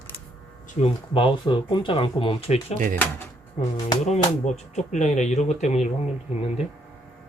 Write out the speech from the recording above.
지금 마우스 꼼짝 않고 멈춰 있죠? 네네네. 이러면 뭐 접촉 불량이나 이런 것 때문일 확률도 있는데.